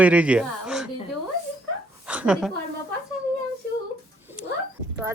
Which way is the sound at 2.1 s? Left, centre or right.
Centre.